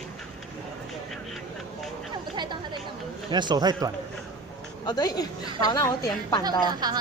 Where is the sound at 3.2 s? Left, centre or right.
Centre.